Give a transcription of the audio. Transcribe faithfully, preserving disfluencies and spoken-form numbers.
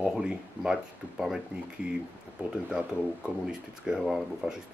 Mohli mať tu pamätníky potentátov komunistického alebo fašistického.